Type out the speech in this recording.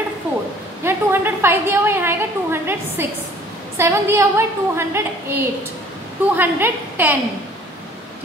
4, यहाँ 205 दिया हुआ है, यहाँ आएगा 206, 7 दिया हुआ है 208, 210।